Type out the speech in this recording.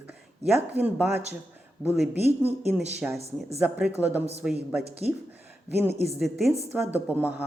Як він бачив, були бідні і нещасні. За прикладом своїх батьків, він із дитинства допомагав.